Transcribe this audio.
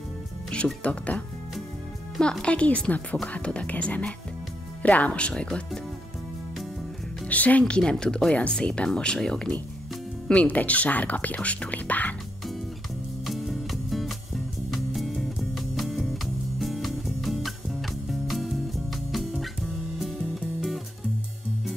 Suttogta. Ma egész nap foghatod a kezemet. Rámosolygott. Senki nem tud olyan szépen mosolyogni, mint egy sárga-piros tulipán.